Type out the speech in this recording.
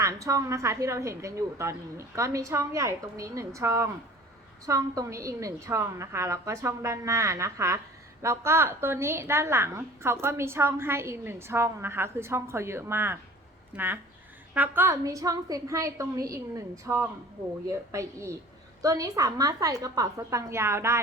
3 ช่องนะคะที่เราเห็นกันอยู่ตอนนี้ ก็มีช่องใหญ่ตรงนี้ 1 ช่อง ช่องตรงนี้อีก 1 ช่องนะคะ แล้วก็ช่องด้านหน้านะคะ แล้วก็ตัวนี้ด้านหลังเขาก็มีช่องให้อีก 1 ช่องนะคะ คือช่องเขาเยอะมาก นะ แล้วก็มีช่องซิปให้ตรงนี้อีก 1 ช่องโหเยอะไปอีก ตัวนี้สามารถใส่กระเป๋าสตางค์ยาวได้